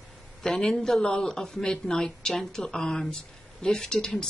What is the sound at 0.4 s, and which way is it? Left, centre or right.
Speech, centre.